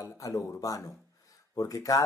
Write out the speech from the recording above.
a lo urbano, porque cada